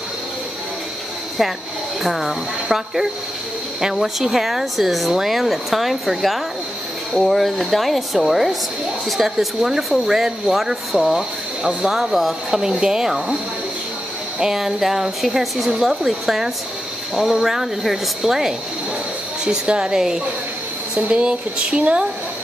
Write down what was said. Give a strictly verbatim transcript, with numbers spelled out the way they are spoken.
Pat um, Proctor, and what she has is land that time forgot, or the dinosaurs. She's got this wonderful red waterfall of lava coming down, and um, she has these lovely plants all around in her display. She's got a Cymbidium Kachina.